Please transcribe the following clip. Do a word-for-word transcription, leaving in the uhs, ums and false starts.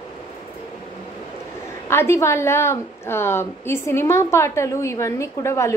అది వాళ్ళ ఈ సినిమా పాటలు ఇవన్నీ కూడా వాళ్ళు.